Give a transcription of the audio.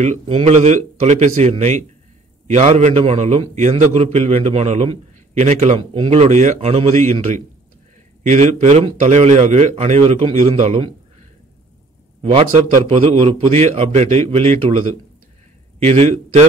உங்களது தொலைபேசி எண்ணை யார் வேண்டுமானாலும் எந்த குரூப்பில் வேண்டுமானாலும் இணைக்கலாம் உங்களுடைய அனுமதி இன்றி. இது பெரும் தலைவலியாக அனைவருக்கும் இருந்தாலும் வாட்ஸ்அப் தற்போது ஒரு புதிய அப்டேட்டை வெளியிட்டுள்ளது. இது.